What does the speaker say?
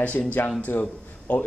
先将这个。